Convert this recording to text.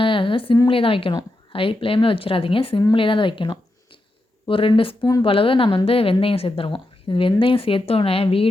சிம்லேயே தான் வைக்கணும், ஹை ஃப்ளேமில் வச்சிடாதீங்க, சிம்லேயே தான் அதை வைக்கணும். ஒரு 2 ஸ்பூன் அளவு நம்ம வந்து வெந்தயம் சேர்த்துருவோம். இது வெந்தயம் சேர்த்தோன்னே வீடு.